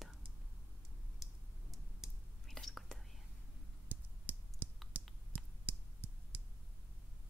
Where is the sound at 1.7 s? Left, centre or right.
Centre.